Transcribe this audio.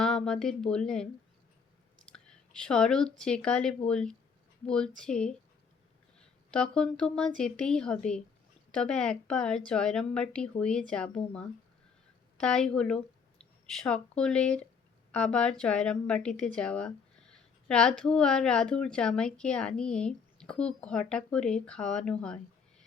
আমাদের বললেন, শরৎ যেকালে বলছে তখন তো মা যেতেই হবে, তবে একবার জয়রামবাটি হয়ে যাব মা। তাই হলো, সকলের আবার জয়রামবাটিতে যাওয়া। রাধু আর রাধুর জামাইকে আনিয়ে খুব ঘটা করে খাওয়ানো হয়।